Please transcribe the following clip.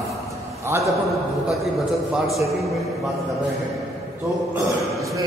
आज अपन उपभोक्ता की बचत पार्ट सेकंड में बात कर रहे हैं। तो इसमें।